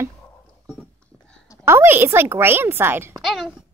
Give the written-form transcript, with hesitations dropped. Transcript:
Oh wait, it's like gray inside. I know.